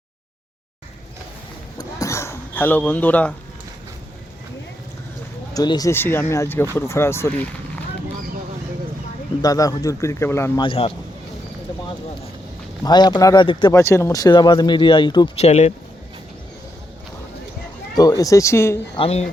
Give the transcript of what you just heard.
Hello বন্ধুরা, চলে এসেছি আমি আজকে ফুরফুরা শরীফ দাদা হুজুর পীর কেবলার মাঝার। ভাই, আপনারা দেখতে পাচ্ছেন মুর্শিদাবাদ media YouTube channel. তো এসেছি আমি।